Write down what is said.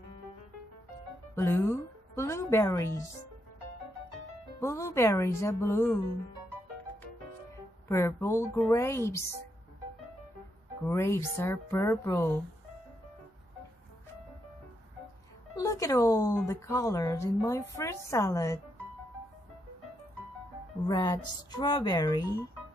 Blue blueberries. Blueberries are blue. Purple grapes. Grapes are purple. Look at all the colors in my fruit salad. Red strawberry.